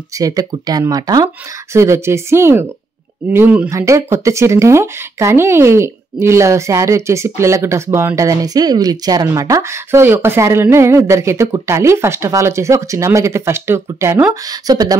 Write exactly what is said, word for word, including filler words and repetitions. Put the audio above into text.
అయితే కుట్టా అనమాట. సో ఇది వచ్చేసి న్యూ అంటే కొత్త చీరనే, కానీ వీళ్ళ శారీ వచ్చేసి పిల్లలకు డ్రెస్ బాగుంటుంది అనేసి వీళ్ళు ఇచ్చారనమాట. సో ఈ ఒక్క శారీలోనే నేను ఇద్దరికి అయితే కుట్టాలి. First of all వచ్చేసి ఒక చిన్న అమ్మాయికి అయితే ఫస్ట్ కుట్టాను. సో పెద్ద